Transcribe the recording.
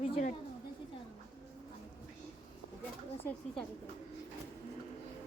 Gujarat.